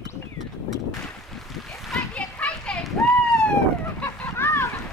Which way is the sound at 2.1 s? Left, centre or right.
Centre.